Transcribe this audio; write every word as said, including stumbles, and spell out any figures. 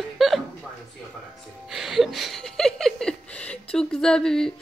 Çamur banyosu yaparak serinleyin. Çok güzel bir.